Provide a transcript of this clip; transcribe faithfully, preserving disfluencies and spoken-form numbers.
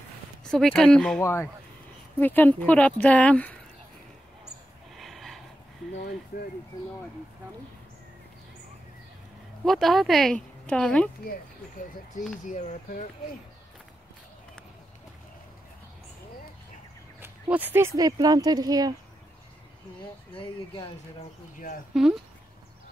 Take So we can them away. We can put up the nine thirty tonight he's coming. What are they, darling? Yeah, because it's easier apparently. Yeah. What's this they planted here? Yeah, there you go, said Uncle Joe. Hmm?